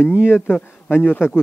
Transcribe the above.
Они вот так вот.